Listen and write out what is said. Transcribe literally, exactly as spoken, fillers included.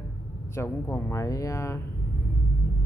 Trống của máy.